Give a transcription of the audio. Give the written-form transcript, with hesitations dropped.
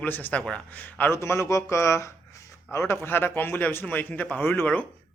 চেষ্টা কৰা। আৰু তোমালোকক আৰু এটা কথা এটা ক'ম বুলি ভাবিছিলোঁ, মই এইখিনিতে পাহৰিলোঁ বাৰু।